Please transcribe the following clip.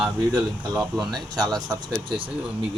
వీడియోలు ఇంకా లోపల ఉన్నాయి. చాలా సబ్స్క్రైబ్ చేసి మీకు.